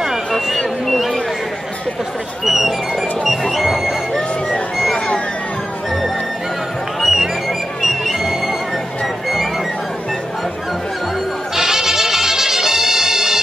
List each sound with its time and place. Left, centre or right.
2.4 s speech: centre
7.1 s music: centre
11.5 s music: centre